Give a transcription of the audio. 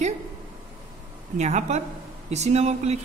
यहाँ पर इसी नंबर को लिखा।